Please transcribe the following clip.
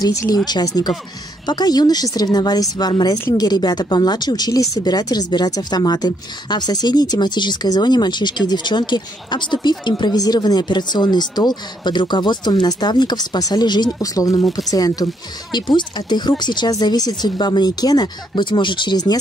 Зрителей и участников. Пока юноши соревновались в армрестлинге, ребята помладше учились собирать и разбирать автоматы. А в соседней тематической зоне мальчишки и девчонки, обступив импровизированный операционный стол, под руководством наставников спасали жизнь условному пациенту. И пусть от их рук сейчас зависит судьба манекена, быть может, через несколько